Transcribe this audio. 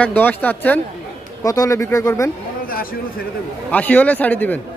1,10 চাচ্ছেন, কত হলে বিক্রয় করবেন? 80 হলে ছাড়ি দিবেন।